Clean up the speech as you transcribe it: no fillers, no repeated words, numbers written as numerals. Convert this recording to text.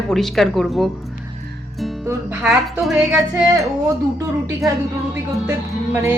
পরিষ্কার করব। তো ভাত তো হয়ে গেছে, ও দুটো রুটি খায়, দুটো রুটি করতে মানে।